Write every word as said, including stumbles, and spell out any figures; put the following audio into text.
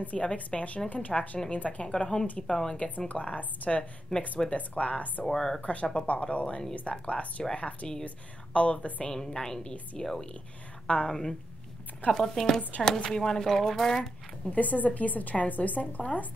Of expansion and contraction. It means I can't go to Home Depot and get some glass to mix with this glass or crush up a bottle and use that glass too. I have to use all of the same ninety C O E. Um, a couple of things, terms we want to go over. This is a piece of translucent glass.